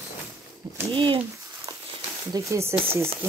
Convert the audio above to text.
И такие сосиски.